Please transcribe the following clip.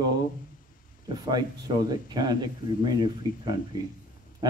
Go to fight so that Canada could remain a free country.